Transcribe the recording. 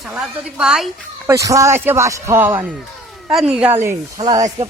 শালা যদি পাই ওই শালার আজকে বাস খাওয়াবানি। আর নিগালে শালার আজকে।